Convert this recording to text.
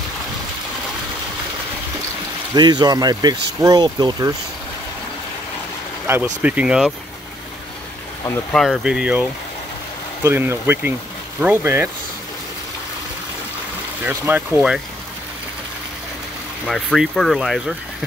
These are my big squirrel filters I was speaking of on the prior video, putting the wicking grow beds. There's my koi, my free fertilizer.